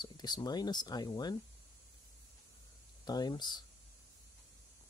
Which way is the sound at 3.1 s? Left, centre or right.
Centre.